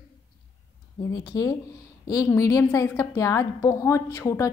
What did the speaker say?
ये देखिए, एक मीडियम साइज़ का प्याज बहुत छोटा।